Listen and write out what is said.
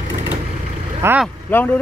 อ้าวลองดู